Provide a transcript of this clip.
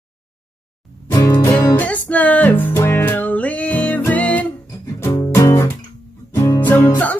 In this life we're living, sometimes.